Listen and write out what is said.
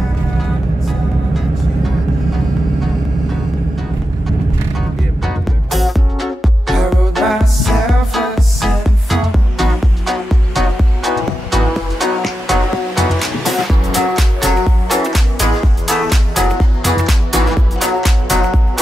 I wrote myself a symphony.